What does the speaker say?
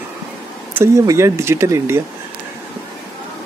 सही है भैया, डिजिटल इंडिया।